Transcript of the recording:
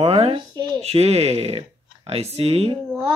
Sheep. I see.